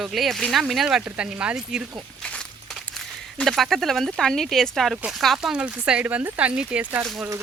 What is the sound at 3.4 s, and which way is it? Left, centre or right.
Speech, centre.